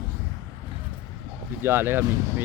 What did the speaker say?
สุดยอดเลยครับนี่